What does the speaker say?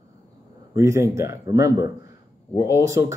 Rethink that. Remember, we're also